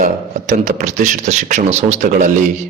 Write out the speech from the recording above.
ಅತ್ಯಂತ ಪ್ರತಿಷ್ಠಿತ ಶಿಕ್ಷಣ ಸಂಸ್ಥೆಗಳಲ್ಲಿ.